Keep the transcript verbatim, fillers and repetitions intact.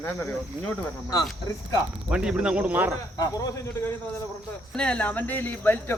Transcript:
ഇങ്ങോട്ട് വരണം. ആ, റിസ്ക്കാ. വണ്ടി ഇവിടുന്ന് അങ്ങോട്ട് മാറണം. അങ്ങനെയല്ല, അവന്റെ കയ്യിൽ ഈ ബെൽറ്റ്.